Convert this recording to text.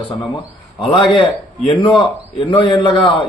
చేస్తున్నాము. అలాగే ఎన్నో ఎన్నో ఏళ్ళగా.